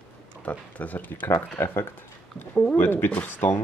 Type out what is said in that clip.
That is a cracked effect. Ooh. With a bit of stone.